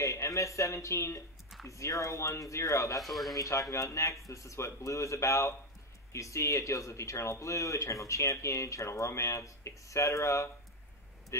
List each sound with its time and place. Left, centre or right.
0.0 s speech: left
3.0 s speech: centre
3.3 s speech: left